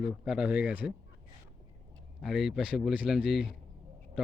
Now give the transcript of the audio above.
কাটা হয়ে গেছে। আর এই পাশে বলেছিলাম যে।